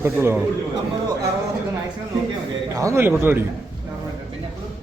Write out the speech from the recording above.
Petrol വേണം. 50-ഓ 60-ഓ ഒക്കെ maximum നോക്കിയാൽ മതിയായിരിക്കും. അതൊന്നുമില്ല, പെട്രോൾ അടിക്കും. പിന്നെ എപ്പോഴും.